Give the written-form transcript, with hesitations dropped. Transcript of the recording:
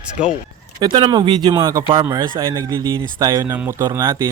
Let's go! Ito namang video mga ka-farmers ay naglilinis tayo ng motor natin.